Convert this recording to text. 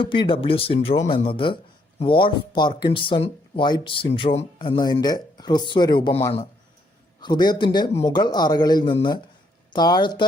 WPW syndrome എന്നത് wolf Parkinson white syndrome എന്നതിന്റെ ഹ്രസ്വരൂപമാണ്. ഹൃദയത്തിന്റെ മുകൾ അറകളിൽ നിന്ന് താഴത്തെ